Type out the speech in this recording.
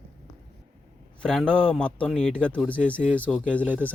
Friend మొత్తం నీట్గా తుడిచేసి షోకేజీలు అయితే.